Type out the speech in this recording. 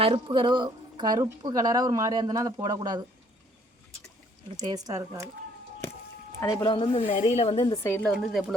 கருப்பு கலராக ஒரு மாதிரியாக இருந்ததுன்னா அதை போடக்கூடாது, அது டேஸ்ட்டாக இருக்காது. அதே போல் வந்து இந்த நெறியில் வந்து இந்த சைடில் வந்து இதே போல்.